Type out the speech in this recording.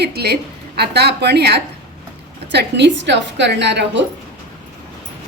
घेतलेत. आता आपण यात चटणी स्टफ करणार आहोत.